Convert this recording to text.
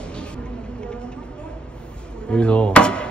여기서.